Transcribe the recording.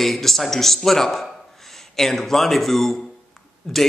They decide to split up and rendezvous days